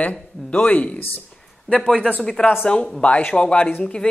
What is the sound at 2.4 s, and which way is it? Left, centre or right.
Speech, left.